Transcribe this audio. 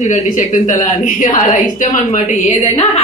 చూడండి శకుంతల అని, అలా ఇష్టం అనమాట. ఏదైనా.